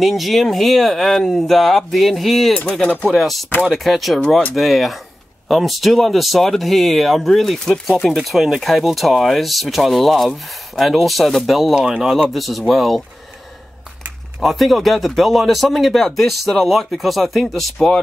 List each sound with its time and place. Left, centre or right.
0.0 s speech: centre
14.4 s speech: centre